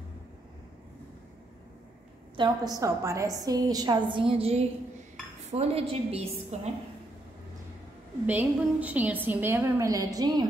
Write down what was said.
Então, pessoal, parece chazinho de folha de hibisco, né? Bem bonitinho, assim, bem avermelhadinho.